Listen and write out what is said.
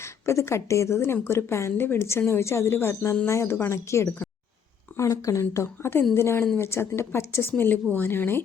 അപ്പോൾ ഇത് കട്ട് ചെയ്തത് നമുക്കൊരു പാനിൽ വെളിച്ചെണ്ണ ഒഴിച്ച് അതിൽ നന്നായി അത് വണക്കിയെടുക്കണം. വണക്കണം കേട്ടോ. അതെന്തിനാണെന്ന് വെച്ചാൽ അതിന്റെ പച്ച സ്മെല്ല് പോകാനാണേ.